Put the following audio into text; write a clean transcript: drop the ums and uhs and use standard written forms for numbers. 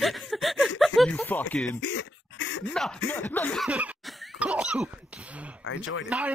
You fucking... No, no, no, no. I enjoyed it.